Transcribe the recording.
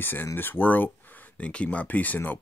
In this world than keep my peace in no.